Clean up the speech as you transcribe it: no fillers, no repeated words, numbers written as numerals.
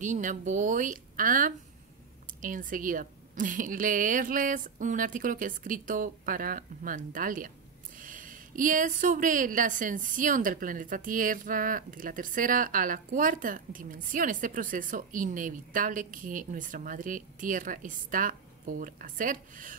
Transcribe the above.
Voy a enseguida leerles un artículo que he escrito para Mandalia. Y es sobre la ascensión del planeta Tierra de la tercera a la cuarta dimensión, este proceso inevitable que nuestra madre Tierra está por hacer.